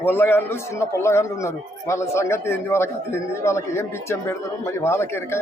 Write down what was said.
పొల్లగాళ్ళు, చిన్న పొల్లగాళ్ళు ఉన్నారు. వాళ్ళ సంగతి ఏంది, వాళ్ళకి ఏంది, వాళ్ళకి ఏం పిచ్చం పెడతారు మరి వాళ్ళకి ఎరక.